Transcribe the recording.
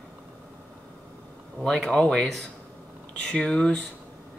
Like always, choose.